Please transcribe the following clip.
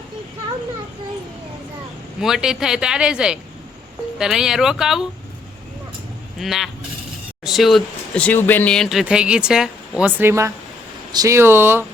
મોટી થાય તારે જાય. તારે અહીંયા રોકાવું ના. શિવબેનની એન્ટ્રી થઈ ગઈ છે ઓસરીમાં. શિવ.